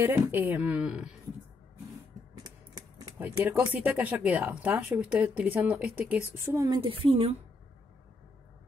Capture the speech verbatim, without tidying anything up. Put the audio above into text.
Eh, cualquier cosita que haya quedado, ¿está? Yo estoy utilizando este que es sumamente fino.